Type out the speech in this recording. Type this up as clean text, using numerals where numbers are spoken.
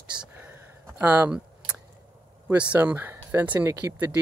With some fencing to keep the